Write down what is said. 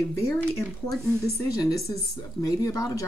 Very important decision. This is maybe about a job.